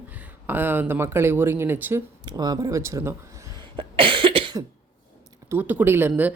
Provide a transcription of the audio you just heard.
அந்த மக்களை ஒருங்கிணைச்சு வர வச்சுருந்தோம். தூத்துக்குடியிலேருந்து.